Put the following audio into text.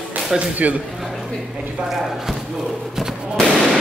Faz sentido. É devagar.